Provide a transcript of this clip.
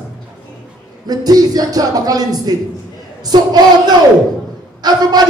Me thief your car back a Linstead. So, oh no, everybody.